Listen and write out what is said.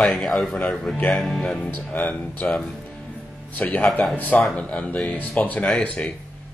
Playing it over and over again, and so you have that excitement and the spontaneity.